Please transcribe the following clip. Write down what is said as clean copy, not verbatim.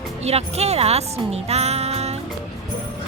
이렇게 나왔습니다.